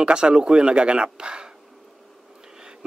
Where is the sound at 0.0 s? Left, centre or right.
Right.